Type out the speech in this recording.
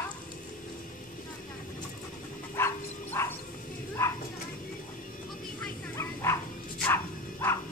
Okay, hi, Charger.